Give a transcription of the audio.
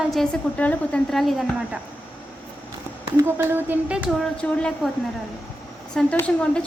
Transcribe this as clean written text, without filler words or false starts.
వాళ్ళు చేసే కుట్రలు కుతంత్రాలు ఇదనమాట. ఇంకొకరు తింటే చూడలేకపోతున్నారు వాళ్ళు, సంతోషంగా ఉంటే.